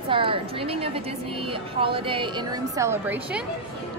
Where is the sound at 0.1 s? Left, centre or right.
Centre.